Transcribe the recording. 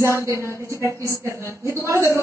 Exam देणं, त्याची practice करणं, हे तुम्हाला दररोज.